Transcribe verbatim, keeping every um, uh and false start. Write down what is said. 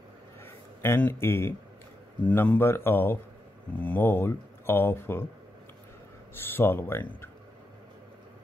N A, number of mole of solvent.